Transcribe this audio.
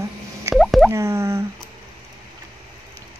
Na.